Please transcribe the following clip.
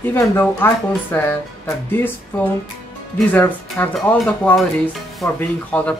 Even though iPhone said that this phone deserves have all the qualities for being called a